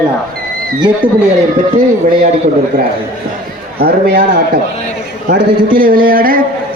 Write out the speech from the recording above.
8 புள்ளிகளையும் பெற்று விளையாடி கொண்டிருக்கிறார்கள். அருமையான ஆட்டம். அடுத்த சுற்றிலே விளையாட.